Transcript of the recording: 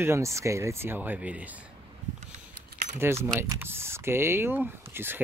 Put it on the scale, let's see how heavy it is. There's my scale, which is